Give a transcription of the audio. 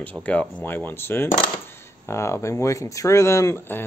I'll go up and weigh one soon. I've been working through them, and